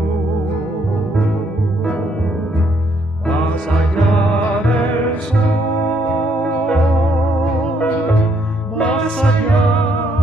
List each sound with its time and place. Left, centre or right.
5.9 s music: left
9.5 s music: left